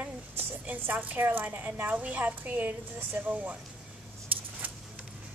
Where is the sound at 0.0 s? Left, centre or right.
Right.